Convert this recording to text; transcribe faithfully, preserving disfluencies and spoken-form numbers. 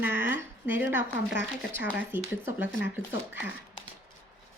นะ ในเรื่องราวความรักให้กับชาวราศีพฤษภและลัคนาพฤษภค่ะ